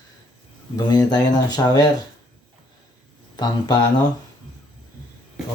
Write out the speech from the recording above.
Bumili tayo ng shower. Pang paano?